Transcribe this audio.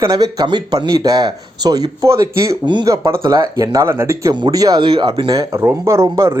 ஏற்கனவே கமிட் பண்ணிட்டேன். ஸோ இப்போதைக்கு உங்கள் படத்தில் என்னால் நடிக்க முடியாது அப்படின்னு ரொம்ப ரொம்ப.